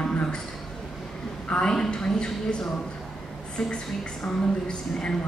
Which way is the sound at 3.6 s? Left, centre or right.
Centre.